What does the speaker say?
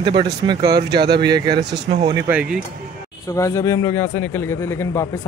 But उसमें curve ज़्यादा भैया कह रहे थे उसमें हो नहीं पाएगी। सो गाइस अभी हम लोग यहाँ से निकल गए थे, लेकिन वापस।